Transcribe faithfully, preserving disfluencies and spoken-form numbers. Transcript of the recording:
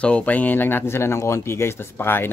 So pahingayin lang natin sila ng konti guys, tapos pakain.